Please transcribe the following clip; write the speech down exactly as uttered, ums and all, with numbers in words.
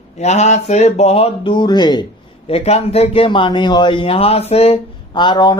ইহা সে বহুত দূর হে। এখান থেকে মানে হয় ইহা সে, আর।